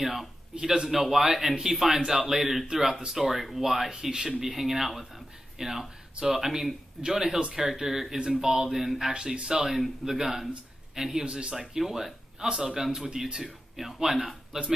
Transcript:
You know, he doesn't know why, and he finds out later throughout the story why he shouldn't be hanging out with him, you know. So, I mean, Jonah Hill's character is involved in actually selling the guns, and he was just like, you know what, I'll sell guns with you too. You know, why not? Let's make